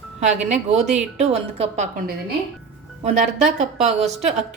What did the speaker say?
ಹಾಗೆಯೇ ಗೋಧಿ ಹಿಟ್ಟು 1 ಕಪ್ ಹಾಕ್ಕೊಂಡಿದ್ದೀನಿ. ಒಂದು ಅರ್ಧ ಕಪ್ ಆಗುವಷ್ಟು ಅಕ್ಕಿ.